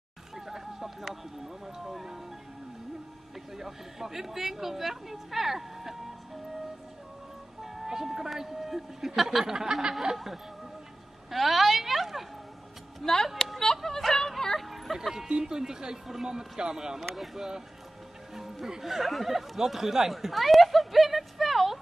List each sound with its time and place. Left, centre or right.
0.5 s a sound: centre
1.8 s speech: centre
3.5 s speech: centre
7.6 s speech: centre
10.1 s speech: centre
11.2 s a sound: centre
13.0 s speech: centre
14.3 s music: centre
14.6 s a sound: centre
15.2 s speech: right; by 21.7 s centre